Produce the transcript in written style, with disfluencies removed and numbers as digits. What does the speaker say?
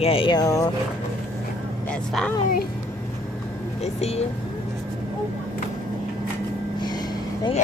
Yet, y'all. That's fine. They see you. They